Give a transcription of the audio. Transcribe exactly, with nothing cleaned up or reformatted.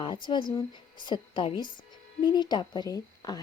पाच वाजून सत्तावीस मिनिटापर्यंत आहे.